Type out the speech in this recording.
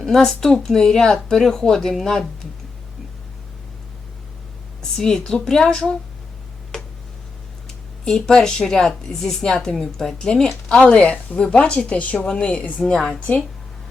Наступний ряд переходимо на світлу пряжу. І перший ряд зі знятими петлями, але ви бачите, що вони зняті.